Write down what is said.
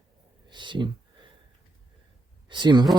7. 7 грон.